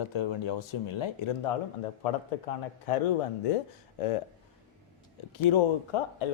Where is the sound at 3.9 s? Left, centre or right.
Left.